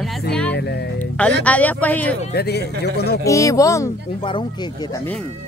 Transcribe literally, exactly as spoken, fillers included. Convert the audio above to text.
Sí, le... Adiós, pues. Fíjate que yo conozco un, un, un varón que, que también.